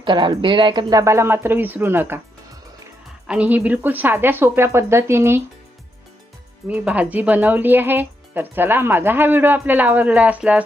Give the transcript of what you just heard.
कराल. Bell icon दाबायला मात्र विसरू नका. आणि ही बिलकुल साध्या सोप्या पद्धतीने मी भाजी बनवली आहे. तर चला, माझा हा व्हिडिओ आपल्याला आवडला असल्यास.